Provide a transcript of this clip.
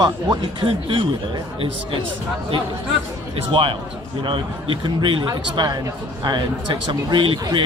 But what you could do with it is wild. You know, you can really expand and take some really creative.